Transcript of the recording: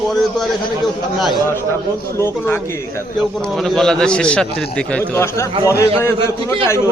পরে তো আর এখানে কেউ নাই, কেউ কোনো মানে বলা যায় শেষ রাত্রির দিকে হয়তো। 10টার পরে। কোনো টাইম।